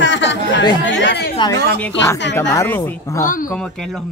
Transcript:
¿Sabes también cómo se ve la Marlo? Ajá. Como que es los